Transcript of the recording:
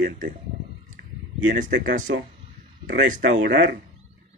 Y en este caso, restaurar.